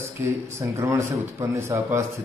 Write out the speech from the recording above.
के संक्रमण से उत्पन्न इस आपात।